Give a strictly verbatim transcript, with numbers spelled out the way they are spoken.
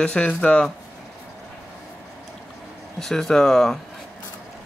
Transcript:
This is the this is the.